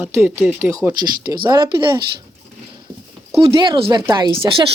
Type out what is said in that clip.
А ти хочеш ти. Зараз підеш. Куди розвертаєшся? Ще.